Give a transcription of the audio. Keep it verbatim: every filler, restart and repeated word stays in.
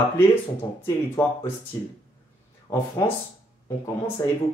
Rappeler, sont en territoire hostile. En France, on commence à évoquer.